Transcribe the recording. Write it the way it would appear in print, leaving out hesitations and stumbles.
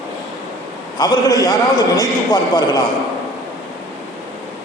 அவர்களை யாராவது நினைத்து பார்ப்பார்களா?